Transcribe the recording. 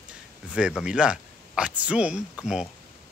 ובמילה עצום, כמו